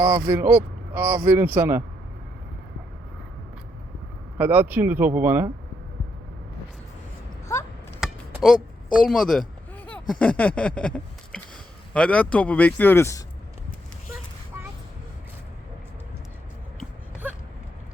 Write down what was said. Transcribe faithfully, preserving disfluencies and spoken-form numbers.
Aferin. Hop. Aferin sana. Hadi at şimdi topu bana. Hop. Olmadı. Hadi at topu, bekliyoruz.